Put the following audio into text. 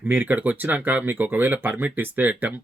మీరు ఇక్కడికి వచ్చినాక మీకు ఒకవేళ పర్మిట్ ఇస్తే